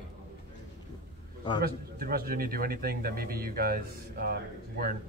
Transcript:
Did West Virginia do anything that maybe you guys weren't